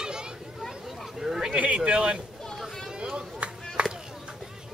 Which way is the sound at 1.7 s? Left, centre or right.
Right.